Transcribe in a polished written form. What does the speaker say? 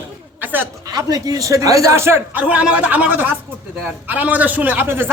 আচ্ছা, আপনি কি সেদিন এই যে আসেন। আর আমার কথা কাজ করতে দেন। আর আমার কথা শুনে আপনি যে।